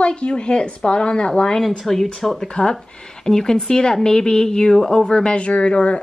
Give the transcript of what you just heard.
Like you hit spot on that line until you tilt the cup, and you can see that maybe you over measured or